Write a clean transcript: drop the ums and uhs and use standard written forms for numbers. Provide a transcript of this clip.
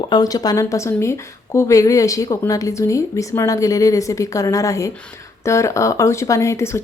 अळूच्या पानांपासून मी खूप वेगळी अशी कोकणातली जुनी विस्मरणात गेलेली रेसिपी करणार आहे. तर अळूची पाने आहे ते स्वच्छ.